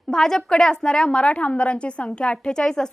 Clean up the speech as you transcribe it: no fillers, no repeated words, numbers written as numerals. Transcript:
भाजपकडे असणाऱ्या मराठा आमदारांची संख्या 48.